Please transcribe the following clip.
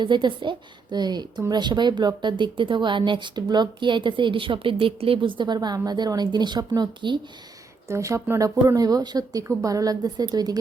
যাইতেছে। তো তোমরা সবাই ব্লগটা দেখতে থাকো, আর নেক্সট ব্লগ কি আইতেছে এটি সবটি দেখলেই বুঝতে পারবা আমাদের অনেক দিনের স্বপ্ন কি। তো স্বপ্নটা পূরণ হইব, সত্যি খুব ভালো লাগতেছে। তো এদিকে।